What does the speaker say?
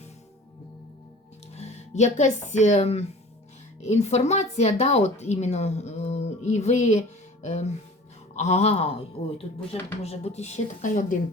Якась інформація, да, от именно, і ви. Ой, тут може бути ще такий один.